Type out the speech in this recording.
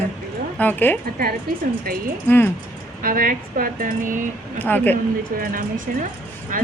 Okay. ఆ therapies ఉంటాయి. ఆ వ్యాక్స్ పాత్ అని ఉంది చూడండి, ఆ మిషన్.